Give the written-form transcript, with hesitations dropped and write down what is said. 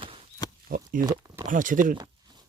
이 녀석 하나 제대로.